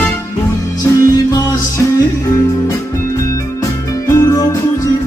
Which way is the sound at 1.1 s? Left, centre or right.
Left.